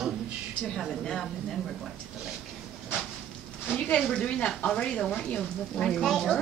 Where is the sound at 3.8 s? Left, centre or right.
Centre.